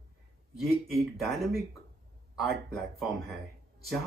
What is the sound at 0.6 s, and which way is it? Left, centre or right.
Speech, centre.